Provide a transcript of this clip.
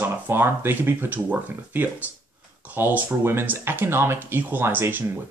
On a farm, they could be put to work in the fields. Calls for women's economic equalization with